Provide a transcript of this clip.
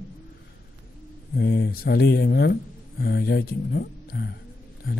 အဲစာလေးရိုက်မယ်နော်။အဲရိုက်ကြည့်မယ်နော်။ဒါ